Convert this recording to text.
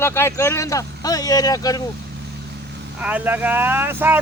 काय कळलं ना? हा, एरिया करू. आला का?